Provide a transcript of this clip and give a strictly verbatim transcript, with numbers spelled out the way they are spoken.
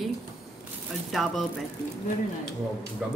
A double patty. Very nice. Wow, double.